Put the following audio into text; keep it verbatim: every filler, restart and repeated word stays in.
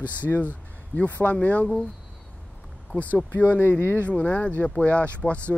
Preciso. E o Flamengo, com seu pioneirismo, né, de apoiar esportes.